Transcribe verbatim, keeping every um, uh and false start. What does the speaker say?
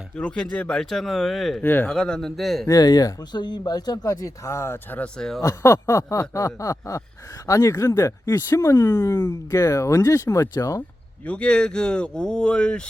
이렇게 이제 말장을 예. 박아놨는데 예, 예. 벌써 이 말장까지 다 자랐어요. 아니, 그런데 이 심은 게 언제 심었죠? 요게 그 오월.